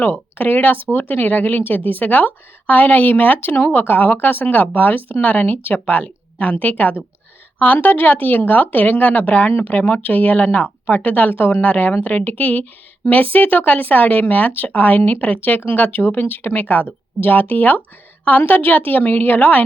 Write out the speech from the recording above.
క్రీడా స్ఫూర్తిని రగిలించే దిశగా ఆయన ఈ మ్యాచ్ను ఒక అవకాశంగా భావిస్తున్నారని చెప్పాలి. అంతేకాదు, అంతర్జాతీయంగా తెలంగాణ బ్రాండ్ను ప్రమోట్ చేయాలన్న పట్టుదలతో ఉన్న రేవంత్ రెడ్డికి మెస్సీతో కలిసి ఆడే మ్యాచ్ ఆయన్ని ప్రత్యేకంగా చూపించటమే కాదు, జాతీయ, అంతర్జాతీయ మీడియాలో ఆయన.